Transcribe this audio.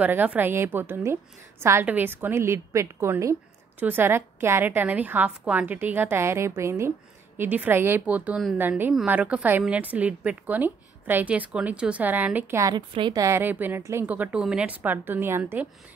త్వరగా ఫ్రై అయిపోతుంది. సాల్ట్ వేసుకొని లిడ్ పెట్టుకోండి. చూసారా, క్యారెట్ అనేది హాఫ్ క్వాంటిటీగా తయారైపోయింది. ఇది ఫ్రై అయిపోతుందండి. మరొక 5 మినిట్స్ లిడ్ పెట్టుకొని ఫ్రై చేసుకోండి. చూసారా అండి, క్యారెట్ ఫ్రై తయారైపోయినట్లే. ఇంకొక 2 మినిట్స్ పడుతుంది అంతే.